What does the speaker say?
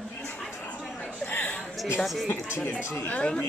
TNT. TNT.